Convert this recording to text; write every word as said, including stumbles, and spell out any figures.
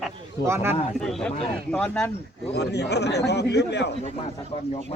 ตอนนั้น ตอนนั้น ตอนนี้ก็ได้บอกลืมแล้ว ยกมาสักก้อนยกมา